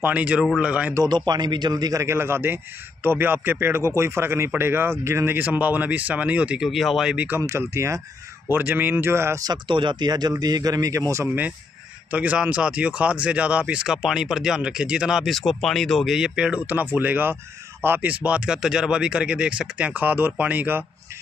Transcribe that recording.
पानी ज़रूर लगाएं, दो दो पानी भी जल्दी करके लगा दें तो अभी आपके पेड़ को कोई फ़र्क नहीं पड़ेगा। गिरने की संभावना भी इस समय नहीं होती, क्योंकि हवाएं भी कम चलती हैं और ज़मीन जो है सख्त हो जाती है जल्दी ही गर्मी के मौसम में। तो किसान साथियों, खाद से ज़्यादा आप इसका पानी पर ध्यान रखें। जितना आप इसको पानी दोगे ये पेड़ उतना फूलेगा। आप इस बात का तजर्बा भी करके देख सकते हैं खाद और पानी का।